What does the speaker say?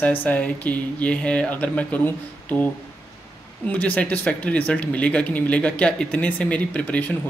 ऐसा है कि ये है, अगर मैं करूँ तो मुझे सेटिस्फैक्ट्री रिजल्ट मिलेगा कि नहीं मिलेगा, क्या इतने से मेरी प्रिपरेशन हो।